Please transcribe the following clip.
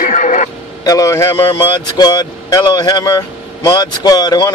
Hello Hammer Mod Squad. Hello Hammer Mod Squad. I want